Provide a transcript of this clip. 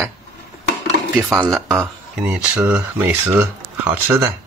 别翻了啊！给你吃美食，好吃的。